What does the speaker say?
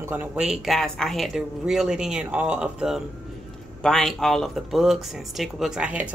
I'm gonna wait, guys. I had to reel it in, all of the buying all of the books and sticker books. I had to